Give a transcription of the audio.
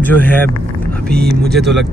जो है अभी मुझे तो लगता।